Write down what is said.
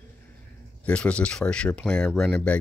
This was his first year playing running back.